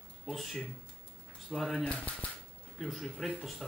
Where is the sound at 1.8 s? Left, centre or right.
Left.